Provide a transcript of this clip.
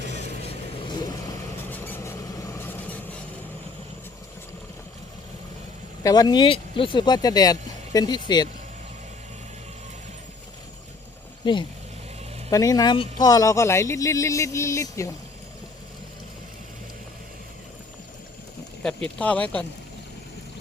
แต่วันนี้รู้สึกว่าจะแดดเป็นพิเศษ นี่ ตอนนี้น้ำท่อเราก็ไหลลิดลิดลิดลิดลิดลิดอยู่ แต่ปิดท่อไว้ก่อน